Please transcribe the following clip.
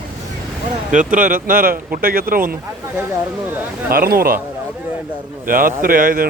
എത്ര രത്നാര കുട്ടയ്ക്ക് എത്ര വന്നു? 600. രാത്രി ആയത്.